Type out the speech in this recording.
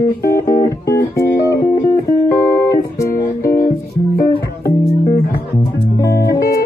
(no speech)